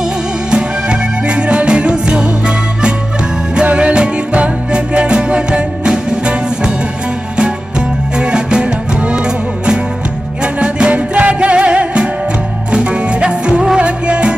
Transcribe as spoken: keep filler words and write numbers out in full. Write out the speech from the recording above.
Mi gran ilusión y abre el equipaje que guardé en mi corazón. Era aquel amor que a nadie entregué, porque eras tú a quien.